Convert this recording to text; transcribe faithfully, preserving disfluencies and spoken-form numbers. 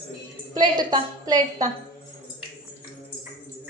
Plate ತಾ, plate ತಾ.